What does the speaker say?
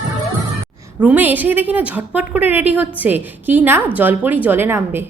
রুমে এসেই দেখি না ঝটপট করে রেডি হচ্ছে, কি না জলপরি জলে নামবে।